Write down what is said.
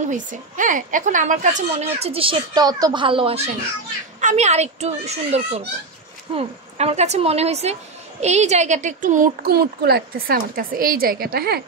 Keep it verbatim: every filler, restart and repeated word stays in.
হয়েছে। হ্যাঁ, এখন আমার কাছে মনে হচ্ছে যে শেপটা অত ভালো আসে না, আমি আরেকটু সুন্দর করব। হুম, আমার কাছে মনে হয়েছে এই জায়গাটা একটু মুটকু মুটকু লাগতেছে আমার কাছে, এই জায়গাটা। হ্যাঁ।